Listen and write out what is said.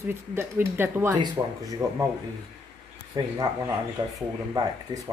With that one. This one, because you've got multi thing. That one I only go forward and back. This one.